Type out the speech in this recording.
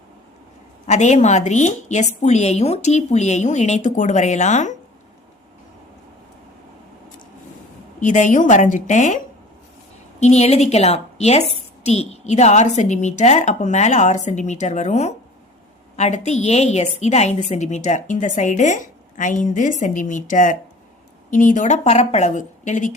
அதே மாதிரி எஸ் புள்ளியையும் டி புள்ளியையும் இணைத்து கோடு வரையலாம். இதையும் வரைஞ்சிட்டேன். இனி எழுதிக்கலாம். ST இது 6 சென்டிமீட்டர், அப்போ மேலே 6 சென்டிமீட்டர் வரும். அடுத்து AS இது 5 சென்டிமீட்டர், இந்த சைடு 5 சென்டிமீட்டர். இனி இதோட பரப்பளவு எழுதி.